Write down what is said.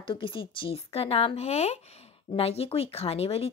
तो किसी चीज़ का नाम है, ना ये कोई खाने वाली।